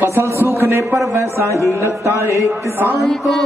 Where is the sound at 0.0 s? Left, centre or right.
Right.